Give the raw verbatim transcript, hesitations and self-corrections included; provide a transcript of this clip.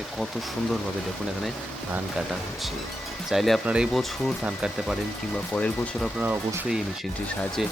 কত সুন্দরভাবে দেখুন এখানে ধান কাটা হচ্ছে। চাইলে আপনারা এই বছর ধান কাটতে পারেন কিংবা পরের বছর আপনারা অবশ্যই এই মেশিনটির সাহায্যে।